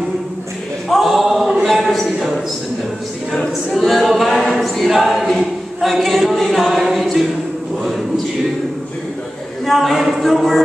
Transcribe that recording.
Oh, lambsy dotes and dopesy dotes and little lambsy ivy, a kiddling ivy too, wouldn't you? Now if the